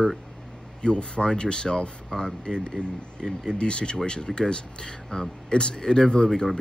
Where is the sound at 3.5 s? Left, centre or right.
Left.